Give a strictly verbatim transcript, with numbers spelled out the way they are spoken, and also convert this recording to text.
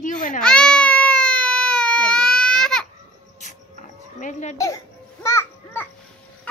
Video बना रही हूँ। मेरे लड्डू।